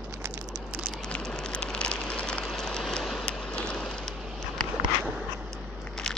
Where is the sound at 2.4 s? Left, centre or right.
Centre.